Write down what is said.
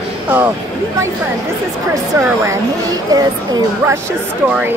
Oh, meet my friend. This is Chris Irwin. He is a Russia Story.